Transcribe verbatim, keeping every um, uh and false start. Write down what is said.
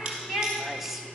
Here. Nice.